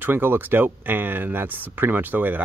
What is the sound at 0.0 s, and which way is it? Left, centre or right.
Speech, right.